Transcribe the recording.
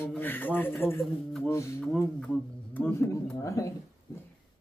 All right.